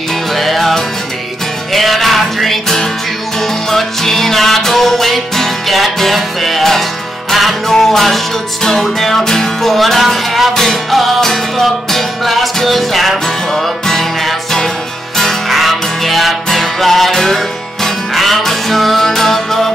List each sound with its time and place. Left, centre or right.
0.3 s music: centre
7.7 s music: centre
10.5 s music: centre